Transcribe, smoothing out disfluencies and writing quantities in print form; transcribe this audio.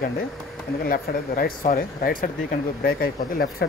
తీయకండి, ఎందుకంటే left side right side తీయకండి, break అయిపోద్ది. Left side.